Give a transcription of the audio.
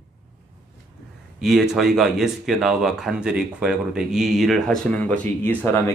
이에 저희가 예수께 나와 간절히 구하여 가로되 이 일을 하시는 것이 이 사람에게.